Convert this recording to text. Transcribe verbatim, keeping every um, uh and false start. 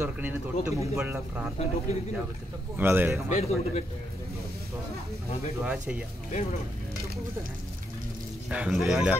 തുറക്കണതിന് തൊട്ട് മുമ്പുള്ള പ്രാർത്ഥന ഇജാബത്ത്. അതെ. ദുആ ചെയ്യാം. അൽഹംദുലില്ലാ.